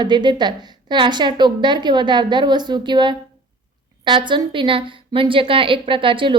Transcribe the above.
देतात. तर अशा टोकदार किंवा धारदार वस्तू किंवा टाचनपिना म्हणजे काय? एक प्रकारचे.